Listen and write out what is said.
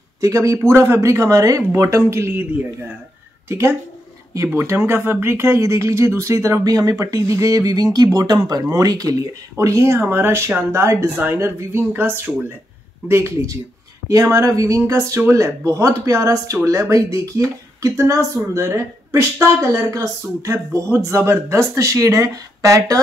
ठीक है, ये पूरा फैब्रिक हमारे बॉटम के लिए दिया गया है। ठीक है, ये बॉटम का फैब्रिक है, ये देख लीजिए। दूसरी तरफ भी हमें पट्टी दी गई है वीविंग की बॉटम पर मोरी के लिए। और ये हमारा शानदार डिजाइनर वीविंग का स्टोल है, देख लीजिए ये हमारा वीविंग का स्टोल है, बहुत प्यारा स्टोल है भाई, देखिए कितना सुंदर है। पिस्ता कलर का सूट है, बहुत जबरदस्त शेड है, पैटर्न।